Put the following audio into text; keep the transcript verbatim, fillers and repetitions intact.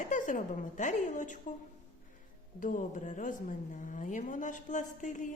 Давайте зробимо тарілочку. Добре розминаємо наш пластилін.